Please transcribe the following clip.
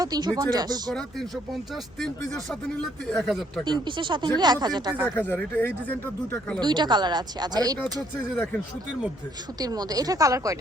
350। করা 350, তিন পিসের সাথে নিলে 1000 টাকা। তিন পিসের সাথে নিলে 1000 টাকা। 1000। এটা এই ডিজাইনটা দুইটা কালার। দুইটা কালার আছে। আচ্ছা, আরেকটা হচ্ছে এই যে দেখেন সুতির মধ্যে। সুতির মধ্যে এটা কালার কয়টা?